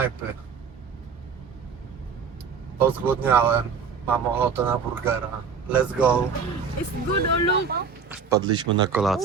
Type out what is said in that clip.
Knajpy. Bo zgłodniałem. Mam ochotę na burgera. Let's go. It's good, oh look. Wpadliśmy na kolację.